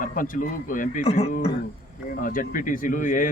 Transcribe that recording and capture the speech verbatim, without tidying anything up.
సర్పంచ్లు, ఎంపీపీలు, జెడ్పీటీసీలు, ఏ.